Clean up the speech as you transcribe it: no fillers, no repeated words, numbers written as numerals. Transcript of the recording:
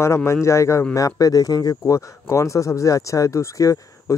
हमारा मन जाएगा, मैप पे देखेंगे कौन सा सबसे अच्छा है, तो उसके।